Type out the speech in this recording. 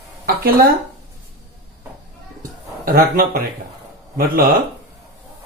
अकेला रखना पड़ेगा, मतलब।